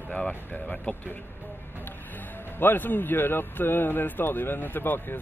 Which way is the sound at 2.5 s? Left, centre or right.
Left.